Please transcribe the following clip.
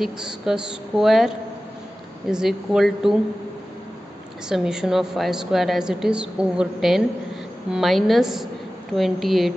6 का square is equal to summation of I square as it is over 10 minus 28.